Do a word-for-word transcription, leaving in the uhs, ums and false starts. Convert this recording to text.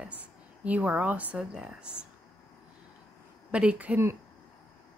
You are also this. But he couldn't.